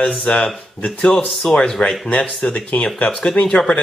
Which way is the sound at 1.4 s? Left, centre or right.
Centre.